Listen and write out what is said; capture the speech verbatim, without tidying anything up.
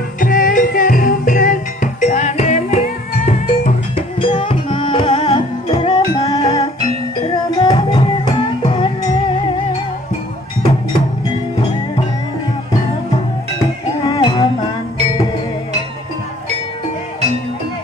Rama Rama Rama.